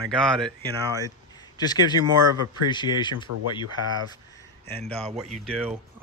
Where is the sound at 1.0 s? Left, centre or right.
Centre.